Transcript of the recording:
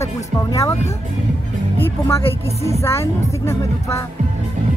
Го изпълняваха и помагайки си заедно стигнахме до това.